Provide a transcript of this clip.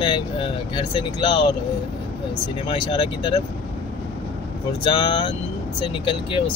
मैं घर से निकला और सिनेमा इशारा की तरफ, फुरजान से निकल के।